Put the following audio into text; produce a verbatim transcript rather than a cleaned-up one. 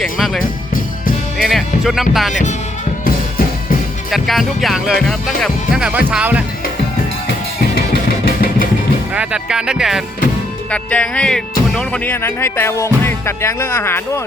ก่งมากเลยครับ นี่เนี่ยชุดน้ำตาลเนี่ย จัดการทุกอย่างเลยนะครับ ตั้งแต่ตั้งแต่เมื่อเช้าแล้ว นะจัดการตั้งแต่ จัดแจงให้คนโน้นคนนี้อันนั้นให้แต่วงให้จัดแจงเรื่องอาหารด้วย